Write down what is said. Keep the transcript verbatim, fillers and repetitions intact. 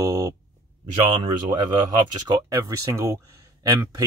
Or genres or whatever. I've just got every single M P.